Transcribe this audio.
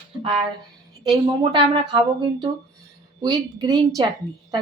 আর এই মোমোটা আমরা খাবো কিন্তু উইথ গ্রিন চাটনি।